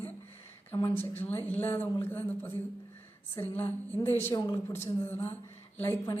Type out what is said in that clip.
Comment செக்ஷனில். இல்லாதவங்களுக்கு தான் இந்த பதிவு, சரிங்களா? இந்த விஷயம் உங்களுக்கு பிடிச்சிருந்ததுன்னா லைக் பண்ணி.